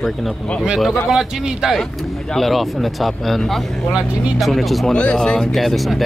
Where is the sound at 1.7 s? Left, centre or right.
Centre.